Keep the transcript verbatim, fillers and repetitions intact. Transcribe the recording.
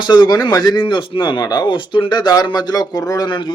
చదువుకొని మస్జిద్ నుంచి వస్తున్నాం అనమాట. వస్తుంటే దారి మధ్యలో కుర్రోడు నన్ను.